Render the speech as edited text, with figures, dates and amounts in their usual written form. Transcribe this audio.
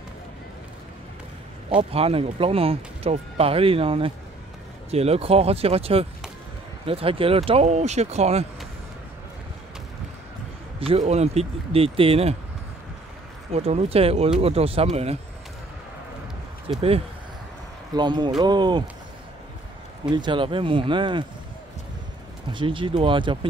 2024 no rau Paris no ne, ces lawv kho qhov txhia qhov chaw, lawv thaiv kev lawv rau siab kho na. Jeux Olympiques d'été na, ua rau lub caij ua rau summer na. Ces peb los mus lauj, mus li cas los peb mus na. Sib ntsib dua cov phooj.